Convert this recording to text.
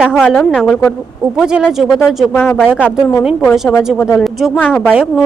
শাহ আলম, নাঙ্গলকোট উপজেলা যুবদল যুগ্ম আহ্বায়ক আব্দুল মমিন, পৌরসভা যুবদল যুগ্ম আহ্বায়ক।